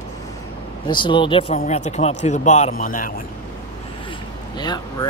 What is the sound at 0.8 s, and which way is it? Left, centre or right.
Speech, centre.